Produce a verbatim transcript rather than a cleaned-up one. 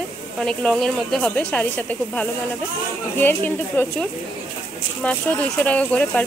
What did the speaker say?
অনেক লং এর মধ্যে হবে, শাড়ির সাথে খুব ভালো মানাবে। ঘের কিন্তু প্রচুর, মাত্র দুইশো টাকা করে পার।